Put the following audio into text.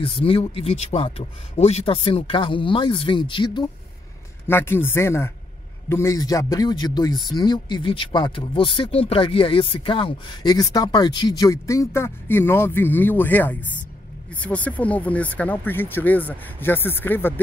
2024. Hoje está sendo o carro mais vendido na quinzena do mês de abril de 2024. Você compraria esse carro? Ele está a partir de 89 mil reais. E se você for novo nesse canal, por gentileza, já se inscreva.